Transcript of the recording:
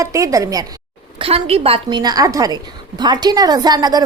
તે દરમિયાન ખાનગી બાતમીના આધારે ભાઠેના રઝાનગર.